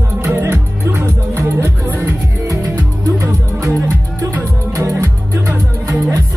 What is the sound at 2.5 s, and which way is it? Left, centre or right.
Music, right.